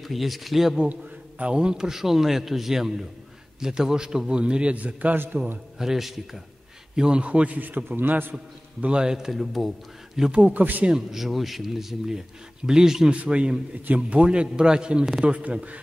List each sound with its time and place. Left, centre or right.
0.0 s speech: centre
1.4 s a man's voice: centre
5.1 s a man's voice: right
5.8 s speech: centre
7.0 s a man's voice: right
8.8 s a man's voice: centre
10.4 s a man's voice: right
10.9 s a man's voice: centre
13.1 s a man's voice: right